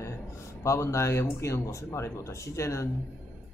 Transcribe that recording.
밥은 나에게 웃기는 것을 말해주었다. 시제는?